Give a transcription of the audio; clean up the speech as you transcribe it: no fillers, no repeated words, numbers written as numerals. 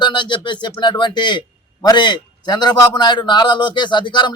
అని చెప్పేసి చెప్పినటువంటి మరి చంద్రబాబు నాయుడు, నారా లోకేష్ అధికారం.